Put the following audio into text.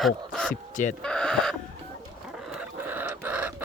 67.